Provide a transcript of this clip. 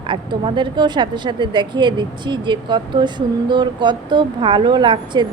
আর তোমাদেরকেও সাথে সাথে দেখিয়ে দিচ্ছি যে কত সুন্দর, কত ভালো লাগছে।